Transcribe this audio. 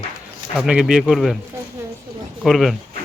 আপনাকে বিয়ে করবেন? হ্যাঁ, সমস্যা। করবেন?